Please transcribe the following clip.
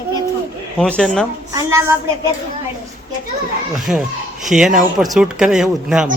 શું છે નામ? આ નામ આપણે પેથું પાડ્યું છે, પેથું. એના ઉપર શૂટ કરે એવું જ નામ.